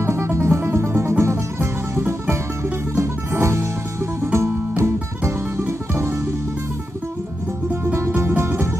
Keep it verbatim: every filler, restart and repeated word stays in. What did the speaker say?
(no speech)